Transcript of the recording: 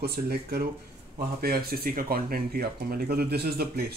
को सिलेक्ट करो, वहाँ पे एसएससी का कंटेंट भी आपको मिलेगा। तो this is the place.